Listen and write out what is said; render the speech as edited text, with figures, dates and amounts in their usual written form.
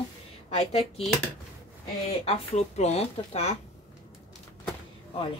Aí tá aqui a flor pronta, tá? Olha.